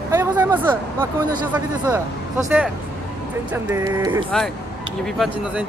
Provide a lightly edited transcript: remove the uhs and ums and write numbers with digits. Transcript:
おはようございます。バックホイの周作です。そしてぜんちゃんです。はい、指パッチンのぜん。